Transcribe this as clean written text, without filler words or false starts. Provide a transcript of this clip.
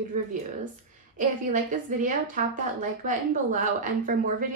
Reviews. If you like this video, tap that like button below, and for more videos.